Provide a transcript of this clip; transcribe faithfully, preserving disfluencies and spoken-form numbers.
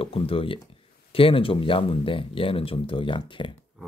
조금 더, 걔는 좀 야문데 얘는 좀 더 약해.